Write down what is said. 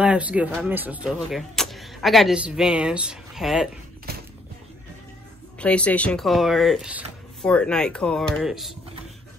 Last gift. I missed some stuff. Okay. I got this Vans hat, PlayStation cards, Fortnite cards.